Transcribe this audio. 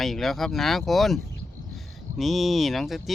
อีกแล้วครับนะคน นี่น้องสตี